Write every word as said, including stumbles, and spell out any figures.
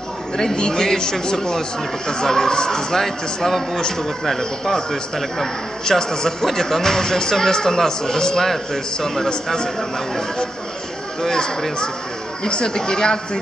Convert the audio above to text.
Родители? Мы еще все полностью не показали. Знаете, слава богу, что вот Наля попала, то есть Наля к нам часто заходит, она уже все вместо нас уже знает, то есть все она рассказывает, она умничка. То есть, в принципе. И все-таки реакция.